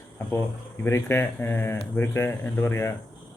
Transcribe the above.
അപ്പോൾ ഇവരൊക്കെ എന്താ പറയുക.